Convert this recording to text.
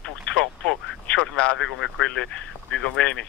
Purtroppo giornate come quelle di domenica.